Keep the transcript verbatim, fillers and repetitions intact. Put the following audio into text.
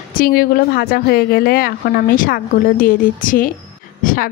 চিংড়িগুলো ভাজা হয়ে গেলে এখন আমি শাকগুলো দিয়ে দিচ্ছি। শাক।